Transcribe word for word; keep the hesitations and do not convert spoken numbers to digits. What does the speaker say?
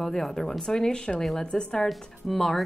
The other one. So initially, let's start marking.